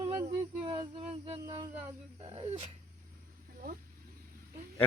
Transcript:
আমার দ্বিতীয় হাজবেন্ডের নাম রাজু দাস।